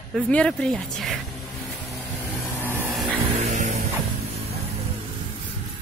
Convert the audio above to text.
В мероприятиях.